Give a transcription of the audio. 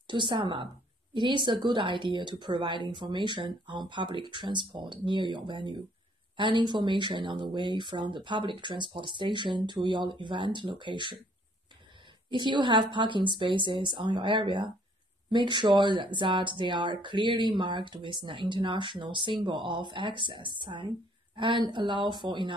To sum up, it is a good idea to provide information on public transport near your venue and information on the way from the public transport station to your event location. If you have parking spaces on your area, make sure that they are clearly marked with an international symbol of access sign and allow for enough.